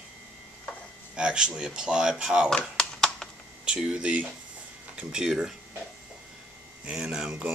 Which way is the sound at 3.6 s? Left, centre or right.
Centre.